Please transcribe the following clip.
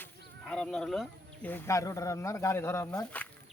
আর আপনার হলো এই গাড়ি রোটার আপনার গাড়ি ধরো আপনার।